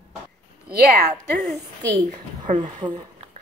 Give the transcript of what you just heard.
Yeah, this is Steve.